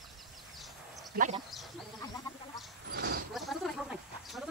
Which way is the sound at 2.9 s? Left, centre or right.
Right.